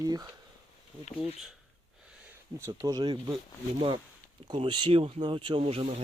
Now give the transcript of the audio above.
Їх отут. Ну, це теж якби нема конусів на цьому вже на.